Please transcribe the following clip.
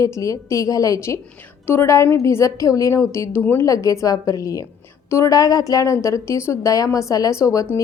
घेतली आहे ती घालायची. तूर डाळ मी भिजत ठेवली नव्हती, धुवून लगेच वापरली आहे. तूर डाळ घातल्यानंतर तीसुद्धा या मसाल्यासोबत.